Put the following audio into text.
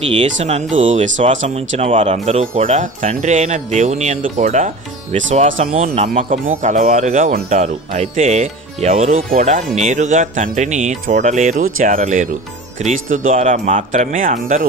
యేసునందు విశ్వాసముంచిన వారందరూ కూడా తండ్రి అయిన దేవుని యందు కూడా విశ్వాసము నమ్మకము కలవారుగా ఉంటారు. అయితే ఎవరూ కూడా నేరుగా తండ్రిని చూడలేరు, చేరలేరు. క్రీస్తు ద్వారా మాత్రమే అందరూ.